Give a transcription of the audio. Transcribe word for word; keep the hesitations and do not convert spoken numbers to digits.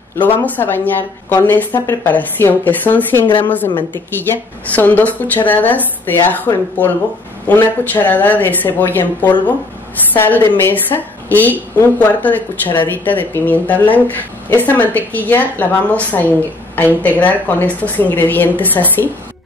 Lo vamos a bañar con esta preparación que son cien gramos de mantequilla, son dos cucharadas de ajo en polvo, una cucharada de cebolla en polvo, sal de mesa y un cuarto de cucharadita de pimienta blanca. Esta mantequilla la vamos a, in- a integrar con estos ingredientes así.